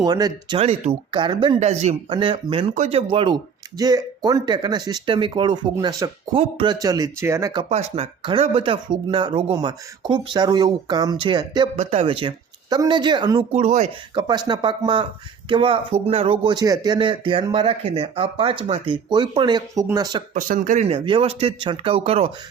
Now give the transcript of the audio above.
અને જાણીતું કાર્બનડાઝિમ અને મેન્કોજેબવાળું જે કોન્ટેક અને સિસ્ટમિકવાળું ફૂગનાશક ખૂબ પ્રચલિત છે અને કપાસના ઘણા બધા ફૂગના રોગોમાં ખૂબ સારું એવું કામ છે તે બતાવે છે. તમને જે અનુકૂળ હોય, કપાસના પાકમાં કેવા ફૂગના રોગો છે તેને ધ્યાનમાં રાખીને આ પાંચમાંથી કોઈ પણ એક ફૂગનાશક પસંદ કરીને વ્યવસ્થિત છંટકાવ કરો.